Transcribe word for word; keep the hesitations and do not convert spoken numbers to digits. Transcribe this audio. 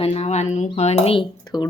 બનાવવાનું હ નહીં થોડું.